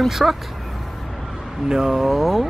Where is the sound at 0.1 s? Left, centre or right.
Centre.